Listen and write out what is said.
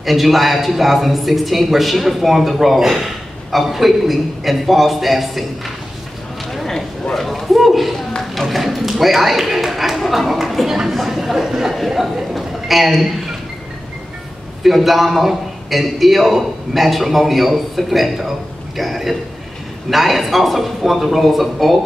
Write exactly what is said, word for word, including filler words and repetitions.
In July of two thousand sixteen, where she performed the role of Quickly in Falstaff Scene. Whew. Okay. Wait, I ain't finished. I ain't And Fildama in Il Matrimonio Segreto. Got it. Neyens also performed the roles of Olga.